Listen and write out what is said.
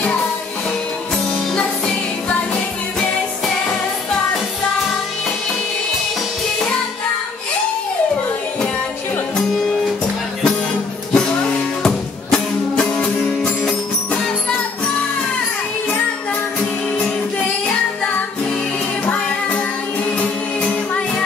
На всей планете вместе с парусами. И я там, и Майами.